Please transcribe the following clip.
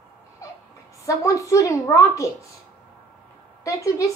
Someone's shooting rockets. Don't you just